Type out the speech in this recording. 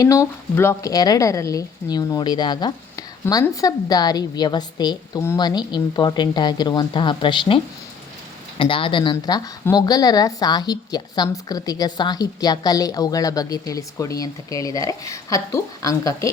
ಇನ್ನು ಬ್ಲಾಕ್ 2ರಲ್ಲಿ ನೀವು ನೋಡಿದಾಗ ಮನ್ಸಬ್ದಾರಿ ವ್ಯವಸ್ಥೆ ತುಂಬಾ ಇಂಪಾರ್ಟೆಂಟ್ ಆಗಿರುವಂತಹ ಪ್ರಶ್ನೆ. ಅದಾದ ನಂತರ ಮೊಘಲರ ಸಾಹಿತ್ಯ, ಸಾಂಸ್ಕೃತಿಕ ಸಾಹಿತ್ಯ, ಕಲೆ ಅವುಗಳ ಬಗ್ಗೆ ತಿಳಿಸ್ಕೊಡಿ ಅಂತ ಕೇಳಿದ್ದಾರೆ 10 ಅಂಕಕ್ಕೆ.